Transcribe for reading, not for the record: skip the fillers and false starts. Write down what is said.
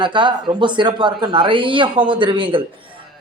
ரொம்ப சிறப்பாக இருக்கும். நிறைய ஹோம திரவியங்கள்.